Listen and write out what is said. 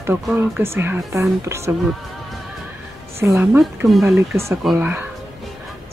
Protokol kesehatan tersebut. Selamat kembali ke sekolah.